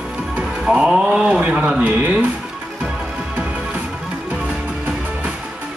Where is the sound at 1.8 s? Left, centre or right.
Right.